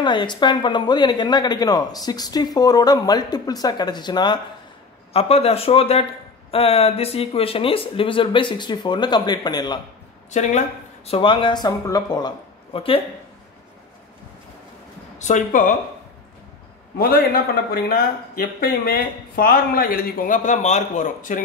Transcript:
நான் எக்ஸ்பேண்ட் பண்ணும்போது எனக்கு என்ன கிடைக்கணும்? 64ஓட மல்டிபிள்ஸாக கிடைச்சிச்சுன்னா அப்போ the show that this equation is divisible by 64னு complete பண்ணிடலாம். சரிங்களா? ஸோ வாங்க சம்குள்ளே போகலாம். ஓகே, ஸோ இப்போ முதல் என்ன பண்ண போறீங்கன்னா எப்பயுமே ஃபார்முலா எழுதிக்கோங்க, அப்போ தான் மார்க் வரும். சரிங்களா?